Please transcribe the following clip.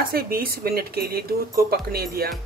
से 20 मिनट के लिए दूध को पकने दिया।